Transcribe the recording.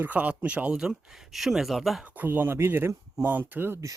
40'a 60'a alırım. Şu mezarda kullanabilirim mantığı.